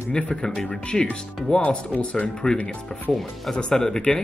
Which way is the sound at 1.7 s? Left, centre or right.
Left.